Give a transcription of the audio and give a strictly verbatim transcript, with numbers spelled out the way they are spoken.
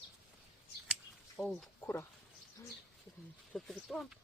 어우, 코라. 세상에. 저쪽에 또 한.